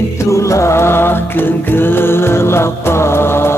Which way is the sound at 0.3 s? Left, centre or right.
Left.